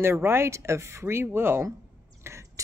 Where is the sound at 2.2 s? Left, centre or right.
Right.